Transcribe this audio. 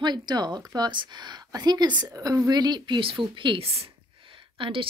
Quite dark, but I think it's a really beautiful piece, and it